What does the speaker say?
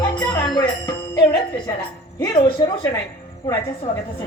रांगोळ्या एवढ्याच कशाला? ही रोष रोष नाही कुणाच्या स्वागतासाठी?